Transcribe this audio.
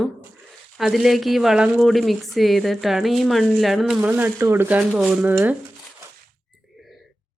അതിലേക്ക് ഈ വളം കൂടി മിക്സ് ചെയ്തിട്ടാണ് ഈ മണ്ണിലാണ് നമ്മൾ നട്ടു കൊടുക്കാൻ പോകുന്നത്.